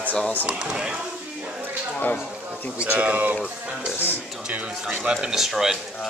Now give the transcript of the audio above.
That's awesome. Oh, I think we took an orc with this. 2, 3, weapon destroyed.